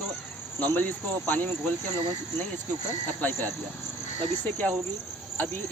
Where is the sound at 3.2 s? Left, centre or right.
Left.